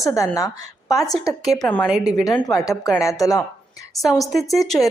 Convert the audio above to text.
सभासदांना 5% प्रमाणे डिव्हिडंड वाटप करण्यात आलं. संस्थेचे.